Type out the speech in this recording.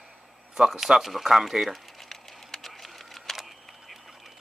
Fucking sucks as a commentator.